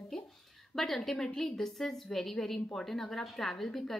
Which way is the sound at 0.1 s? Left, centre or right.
Centre.